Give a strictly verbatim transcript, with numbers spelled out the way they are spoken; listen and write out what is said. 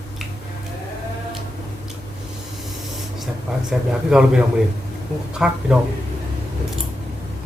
แซ่บปากแซ่บยาคือเก่าเลยพี่น้องมื้อนี้โอ้คักพี่น้อง